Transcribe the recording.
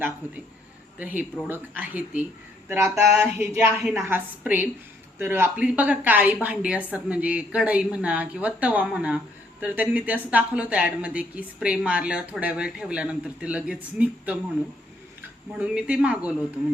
दाखवते. तर हे प्रोडक्ट आहे ते. तर आता हे जे आहे ना हा स्प्रे, तर आपली बघा काळी भांडी असतात, म्हणजे कढई म्हणा किंवा तवा म्हणा, तर त्यांनी ते असं दाखवलं होतं ॲडमध्ये की स्प्रे मारल्यावर थोड्या वेळ ठेवल्यानंतर ते लगेच निघतं म्हणून मी ते मागवलं होतं.